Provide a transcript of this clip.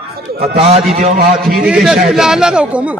عطا دی تے آ تھی نہیں ڳئی شاید۔ اللہ دا حکم۔